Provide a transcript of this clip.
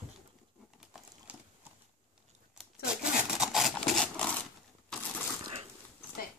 Tilly, come here. Stay.